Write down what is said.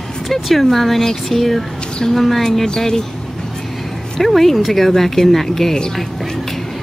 That's your mama next to you. Your mama and your daddy. They're waiting to go back in that gate, I think.